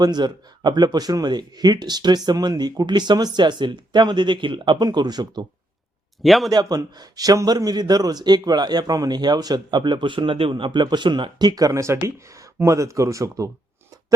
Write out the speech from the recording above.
आपण जर आपल्या पशूंमध्ये हीट स्ट्रेस संबंधी कुठली समस्या असेल त्यामध्ये देखील आपण करू शकतो. यामध्ये आपण 100 मिली दररोज एक वेळा याप्रमाणे हे औषध आपल्या पशूंना देऊन आपल्या पशूंना ठीक करण्यासाठी मदत करू शकतो.